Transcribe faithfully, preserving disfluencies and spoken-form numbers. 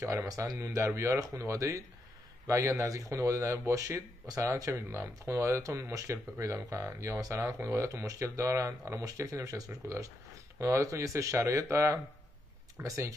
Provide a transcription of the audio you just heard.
که آره، مثلا نون در بیار خانواده اید و اگر نزدیک خانواده نباشید، مثلا چه می‌دونم خانوادهتون مشکل پیدا می‌کنن یا مثلا خانوادهتون مشکل دارن. حالا مشکل که نمی‌شه اسمش گذاشت، خانوادهتون یه سری شرایط دارن، مثل اینکه.